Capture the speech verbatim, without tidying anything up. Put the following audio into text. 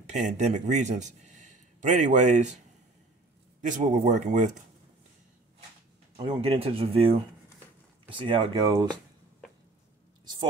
Pandemic reasons. But anyways, this is what we're working with. I'm gonna get into this review and see how it goes. It's four.